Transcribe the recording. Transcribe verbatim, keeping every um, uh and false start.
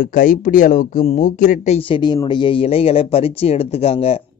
கைப்பிடி அளவுக்கு மூக்கிரட்டை செடியினுடைய இலைகளை பறித்து எடுத்துக்காங்க.